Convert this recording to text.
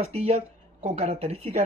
Pastillas con características.